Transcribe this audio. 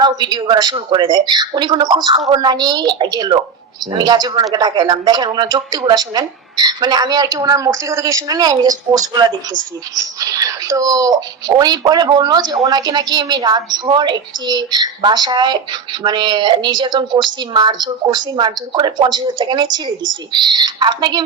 Video করা শুরু করে দেয়। উনি কোনো খোঁজ খবর না নিয়েই গেল। আমি গাজীপুর ওনাকে ডাকাইলাম। দেখেন ওনার যুক্তিগুলা শুনেন, মানে আমি আর কি ওনার মুখ থেকে তো কিছু শুনিনি, আমি জাস্ট পোস্ট গুলা দেখতেছি। তো উনি পরে বললো যে ওনাকে নাকি আমি রাতভর একটি বাসায় মানে নির্যাতন করছি, মারধর করছি, মারধর করে 50,000 টাকা নিয়ে ছেড়ে দিছি। আপনাকে।